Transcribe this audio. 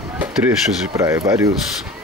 Trechos de praia, vários.